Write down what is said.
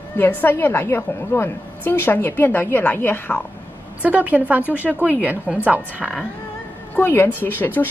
脸色越来越红润，精神也变得越来越好。这个偏方就是桂圆红枣茶。桂圆其实就是。